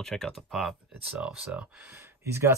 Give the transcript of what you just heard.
Check out the pop itself. So he's got